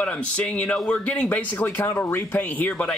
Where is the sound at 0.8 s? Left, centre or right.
Centre.